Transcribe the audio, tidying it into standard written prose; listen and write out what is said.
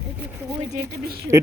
ওই যে এটা বেশি।